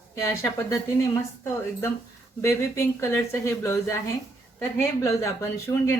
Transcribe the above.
हे अशा पद्धतीने मस्त एकदम बेबी पिंक कलरचं हे ब्लाऊज आहे. तर हे ब्लाऊज आपण शिवून घेणार.